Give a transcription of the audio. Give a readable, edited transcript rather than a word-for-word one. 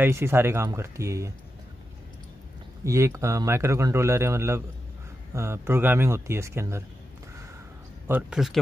IC सारे काम करती है। ये एक माइक्रो कंट्रोलर है, मतलब प्रोग्रामिंग होती है इसके अंदर। और फिर उसके